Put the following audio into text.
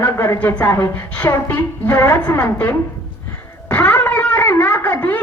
गरजेचं आहे. शेवटी एवढंच म्हणते, थांबणार ना कधी.